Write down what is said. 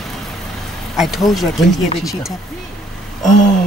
I told you I can hear the cheetah. Oh.